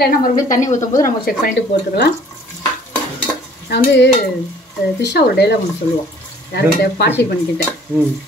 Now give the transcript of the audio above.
இல்லைன்னா மறுபடியும் தண்ணி ஊற்றும் போது நம்ம செக் பண்ணிட்டு போட்டுக்கலாம். நான் வந்து த்ரிஷா ஒரு டைலாக் ஒன்று சொல்லுவோம், யார்கிட்ட? பார்த்திபன் கிட்ட.